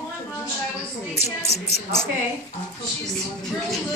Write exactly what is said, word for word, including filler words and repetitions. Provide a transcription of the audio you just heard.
One that I was thinking, Okay. she's real.